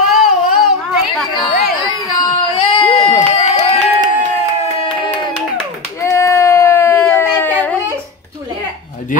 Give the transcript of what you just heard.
Oh, thank you. There you go. Yeah. Yeah. Did you make a wish? Too late. I did.